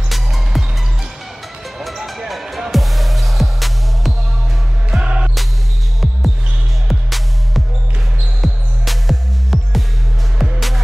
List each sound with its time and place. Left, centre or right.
0.1 s music: centre
1.8 s music: centre
5.0 s music: right
6.9 s music: centre